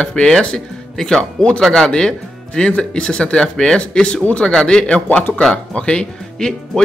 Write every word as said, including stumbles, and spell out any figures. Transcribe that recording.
F P S. Tem aqui, ó, Ultra H D, trinta e sessenta F P S. Esse Ultra H D é o quatro K, ok? E